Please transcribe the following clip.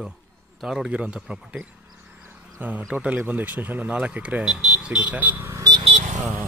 ತಾರ್ ರೋಡ್ಗಿರುವಂಥ property. Totally ಬಂದು extension 4 ಎಕರೆ ಸಿಗುತ್ತೆ.